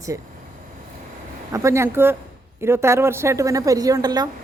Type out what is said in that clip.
അപ്പം ഞങ്ങൾക്ക് 26 വർഷമായിട്ട് പിന്നെ പരിചയമുണ്ടല്ലോ.